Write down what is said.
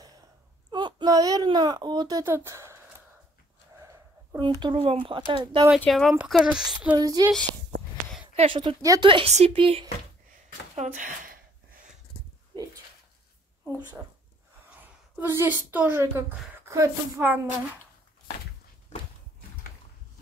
Ну, наверное, вот этот рум-тур вам хватает. Давайте я вам покажу, что здесь. Конечно, тут нету SCP. Вот. Видите, мусор. Вот здесь тоже как какая-то ванна.